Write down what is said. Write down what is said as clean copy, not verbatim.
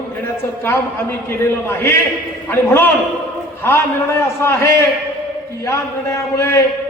घेण्याचं काम आम्ही केलेलं नाही. आणि म्हणून हा निर्णय असा आहे की या निर्णयामुळे.